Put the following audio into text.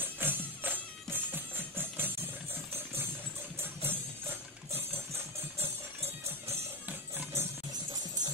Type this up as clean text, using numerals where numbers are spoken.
(no speech)